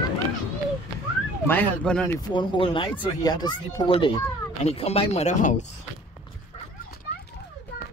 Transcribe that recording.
My husband on the phone whole night, so he had to sleep whole day. And he come by mother house.